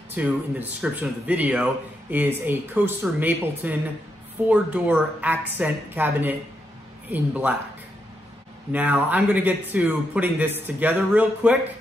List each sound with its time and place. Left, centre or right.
0.1 s speech: centre
8.7 s speech: centre